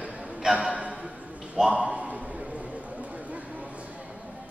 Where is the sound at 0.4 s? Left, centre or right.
Centre.